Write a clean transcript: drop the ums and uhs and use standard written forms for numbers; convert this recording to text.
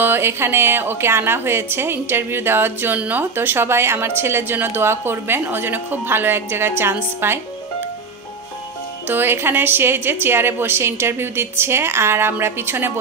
এখানে ওকে আনা হয়েছে ইন্টারভিউ দেওয়ার জন্য। তো সবাই আমার ছেলের জন্য দোয়া করবেন, ও যেন খুব ভালো এক জায়গায় চান্স পায়। তো এখানে সে যে চেয়ারে বসে ইন্টারভিউ দিচ্ছে আর আমরা পিছনে।